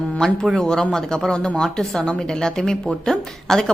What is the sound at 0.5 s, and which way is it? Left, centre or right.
A woman's voice, centre.